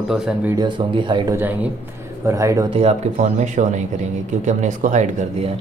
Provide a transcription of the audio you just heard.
Photos and videos होंगी hide हो जाएंगी और हाइड होते ही आपके फ़ोन में शो नहीं करेंगे क्योंकि हमने इसको हाइड कर दिया है।